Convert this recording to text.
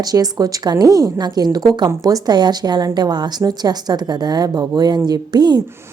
చేసుకోవచ్చు. కానీ నాకు ఎందుకో కంపోస్ట్ తయారు చేయాలంటే వాసన వచ్చేస్తుంది కదా బాబోయ్ అని చెప్పి.